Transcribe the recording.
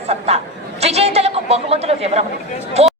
సత్తా. విజేతలకు బహుమతుల వివరములు.